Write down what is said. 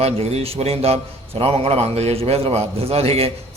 జగదీశ్వరీం తాం సర్వమంగళమాంగళ్యే శివే సర్వార్థసాధికే.